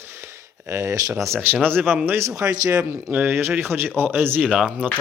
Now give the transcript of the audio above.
Jeszcze raz, jak się nazywam. No i słuchajcie, jeżeli chodzi o Özila, no to